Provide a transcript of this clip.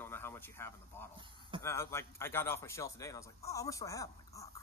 Don't know how much you have in the bottle. And I got it off my shelf today, and I was like, oh, how much do I have? I'm like, oh,